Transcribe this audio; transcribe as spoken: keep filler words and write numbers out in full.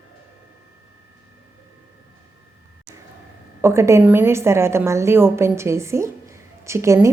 ఒక ten minutes తర్వాత మళ్ళీ ఓపెన్ చేసి చికెన్ని.